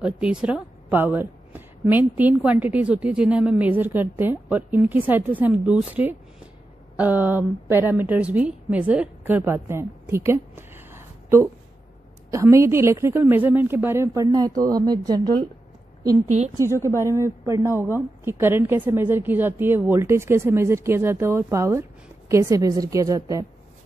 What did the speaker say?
और तीसरा power. Main तीन क्वांटिटीज होती है जिन्हें हमें मेजर करते हैं और इनकी सहायता से हम दूसरे पैरामीटर्स भी मेजर कर पाते हैं। ठीक है, तो हमें यदि इलेक्ट्रिकल मेजरमेंट के बारे में पढ़ना है तो हमें जनरल इन तीन चीज़ों के बारे में पढ़ना होगा कि करंट कैसे मेजर की जाती है, वोल्टेज कैसे मेजर किया जाता है और पावर कैसे मेजर किया जाता है।